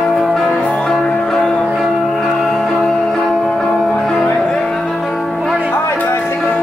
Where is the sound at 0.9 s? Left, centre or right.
Centre.